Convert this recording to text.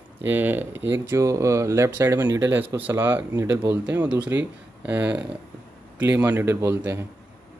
ये एक जो लेफ्ट साइड में नीडल है इसको सलाह नीडल बोलते हैं और दूसरी क्लीमा नीडल बोलते हैं।